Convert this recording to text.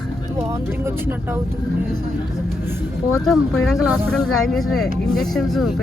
Vomiting వచ్చినట్టు అవుతుంది. పోతాం, పోయినాక హాస్పిటల్ జాయిన్ చేసిన ఇంజెక్షన్స్.